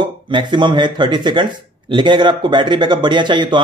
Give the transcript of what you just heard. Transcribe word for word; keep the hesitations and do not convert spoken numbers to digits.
Maximum है thirty seconds, लेकिन अगर आपको बैटरी बैकअप बढ़िया चाहिए तो।